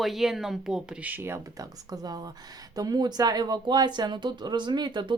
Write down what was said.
Воєнному поприщі, я би так сказала. Тому ця евакуація, ну тут, розумієте, тут.